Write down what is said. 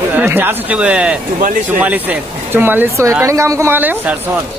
444 है। 4400 है। कणी गांव को माल है? सरसों।